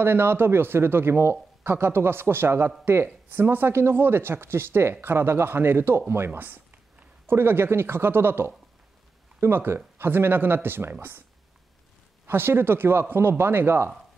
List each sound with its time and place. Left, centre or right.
0.0 s speech: right
12.3 s speech: right